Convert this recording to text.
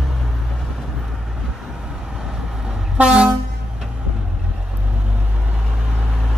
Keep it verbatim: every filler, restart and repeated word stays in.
(no speech)